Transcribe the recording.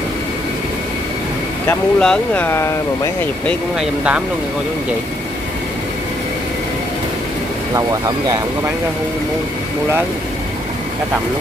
Cá mú lớn mười mấy 20 kg cũng 280 luôn nha cô chú anh chị. Lâu rồi hổm gà không có bán cái mú lớn. Cá tầm.